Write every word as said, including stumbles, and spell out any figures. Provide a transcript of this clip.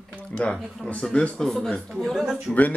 Да, Як громадянин особисто ви. Особисто говорила? Ви.